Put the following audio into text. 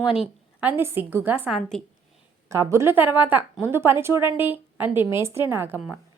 అని అంది సిగ్గుగా శాంతి. కబుర్లు తర్వాత, ముందు పని చూడండి అంది మేస్త్రి నాగమ్మ.